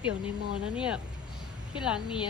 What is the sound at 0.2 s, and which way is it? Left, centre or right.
Speech, centre.